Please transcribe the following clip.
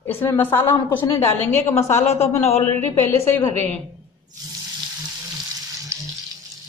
इसमें मसाला हम कुछ नहीं डालेंगे, कि मसाला तो हमने ऑलरेडी पहले से ही भरे हैं।